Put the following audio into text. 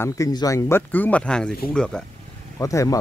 Kinh doanh bất cứ mặt hàng gì cũng được ạ. Có thể mở.